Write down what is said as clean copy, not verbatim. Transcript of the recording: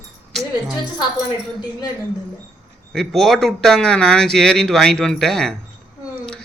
இது வச்சு வச்சு சாப்பிடலாம் எட்டு வந்துட்டீங்களா என்னன்னு தெரியல. போட்டு விட்டாங்க, நானும் சரின்ட்டு வாங்கிட்டு வந்துட்டேன். ம்.